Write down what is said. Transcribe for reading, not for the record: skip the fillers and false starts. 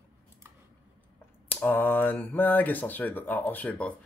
On, well, I guess I'll show you both.